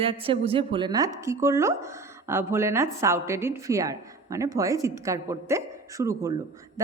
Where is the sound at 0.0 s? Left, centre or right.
Centre.